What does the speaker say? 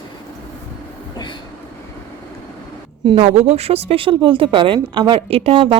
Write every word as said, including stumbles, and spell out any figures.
নববর্ষ স্পেশাল বলতে পারেন, আবার এটা।